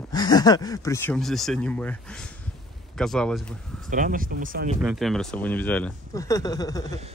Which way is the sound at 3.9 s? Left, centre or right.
Right.